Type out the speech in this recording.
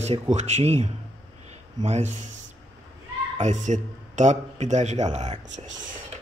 Ser curtinho, mas vai ser top das galáxias.